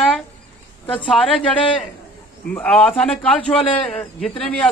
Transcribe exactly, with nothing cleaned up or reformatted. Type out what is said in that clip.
ते सारे जड़े असां ने कलश वाले जितने भी।